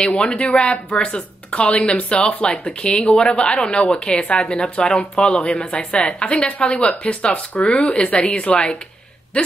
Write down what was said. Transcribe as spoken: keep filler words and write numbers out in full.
They want to do rap versus calling themselves like the king or whatever. I don't know what K S I has been up to. I don't follow him, as I said. I think that's probably what pissed off Screw, is that he's like, this